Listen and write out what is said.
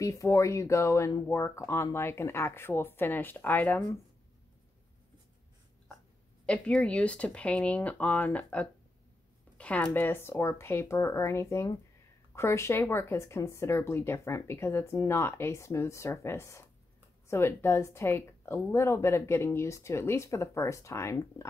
before you go and work on like an actual finished item. If you're used to painting on a canvas or paper or anything, crochet work is considerably different because it's not a smooth surface. So it does take a little bit of getting used to, at least for the first time.